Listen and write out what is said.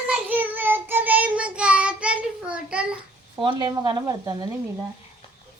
ఫోన్లో ఏమో కనబడుతుందా నీ మీద?